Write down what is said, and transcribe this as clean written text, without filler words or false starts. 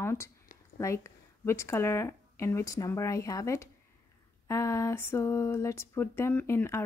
Like which color and which number I have it. So let's put them in a